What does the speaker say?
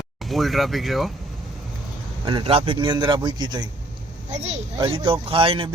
Full traffic છે હો. અને ટ્રાફિકની અંદર આ ભૂકી થઈ. હજી. હજી તો ખાઈને.